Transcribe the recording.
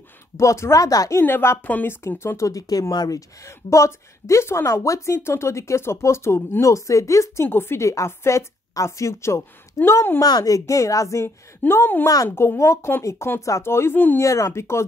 But rather, he never promised King Tonto Dikeh marriage. But this one na wetin Tonto Dikeh supposed to know, say this thing go fit dey affect her future. No man again, as in, no man go wan come in contact or even near am, because.